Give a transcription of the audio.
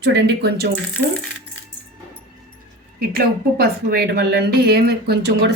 చూడండి, కొంచెం ఉప్పు, ఇట్లా ఉప్పు పసుపు వేయడం వల్ల అండి ఏమి కొంచెం కూడా.